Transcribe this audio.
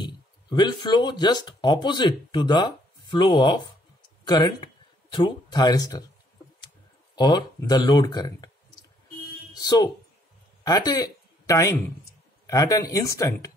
Will flow just opposite to the flow of current through thyristor or the load current. So at a time, at an instant,